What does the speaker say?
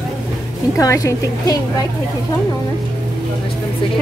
Então a gente tem... Vai ter requeijão não, né?